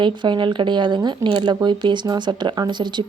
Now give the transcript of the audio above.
Rate final கிடையாதுங்க. நேரில் போய் பேசினா சற்று அனுசரித்து.